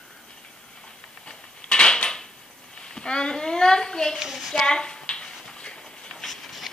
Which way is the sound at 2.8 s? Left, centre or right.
Left.